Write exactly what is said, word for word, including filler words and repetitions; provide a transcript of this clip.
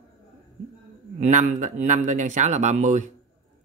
năm, năm ta nhân sáu là ba mươi.